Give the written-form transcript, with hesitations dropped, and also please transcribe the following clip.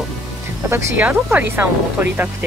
私、ヤドカリさんを撮りたくて。